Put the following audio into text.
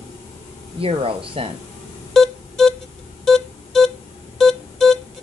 Euro cent.